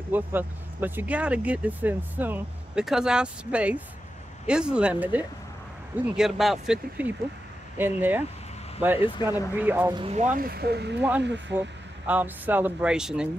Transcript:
With us. But you got to get this in soon because our space is limited. We can get about 50 people in there, but it's going to be a wonderful, wonderful celebration. And